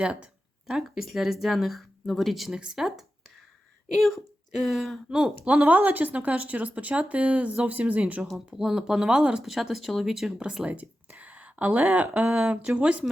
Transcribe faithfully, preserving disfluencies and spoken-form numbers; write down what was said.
Свят, так, після різдвяних новорічних свят. І е, ну, планувала, чесно кажучи, розпочати зовсім з іншого. Планувала розпочати з чоловічих браслетів. Але е, чогось.